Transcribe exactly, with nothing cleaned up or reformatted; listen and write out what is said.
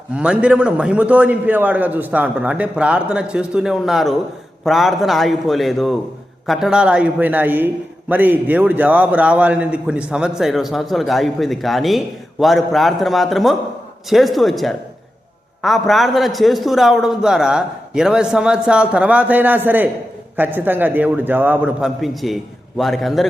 మందిరమును మహిమతో నింపిన వాడుగా చూస్తూ ఉంటున్నారు. అంటే ప్రార్థన చేస్తూనే ఉన్నారు, ప్రార్థన ఆగిపోలేదు. కట్టడాలు ఆగిపోయినాయి, మరి దేవుడు జవాబు రావాలనేది కొన్ని సంవత్సరాలు, ఇరవై సంవత్సరాలకు ఆగిపోయింది. కానీ వారు ప్రార్థన మాత్రము చేస్తూ వచ్చారు. ఆ ప్రార్థన చేస్తూ రావడం ద్వారా ఇరవై సంవత్సరాల తర్వాత అయినా సరే ఖచ్చితంగా దేవుడు జవాబును పంపించి వారికి అందరికీ.